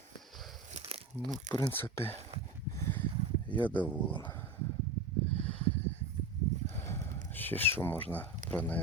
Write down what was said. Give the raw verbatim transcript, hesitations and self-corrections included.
Ну, в принципі, я доволен. Ще що можна про неї.